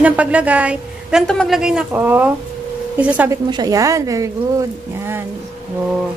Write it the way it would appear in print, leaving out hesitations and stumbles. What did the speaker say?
Ng paglagay. Ganito maglagay na ko. Isasabit mo siya. Yan, very good. Yan. Oh.